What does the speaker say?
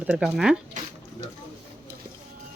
கொடுத்துருக்காங்க.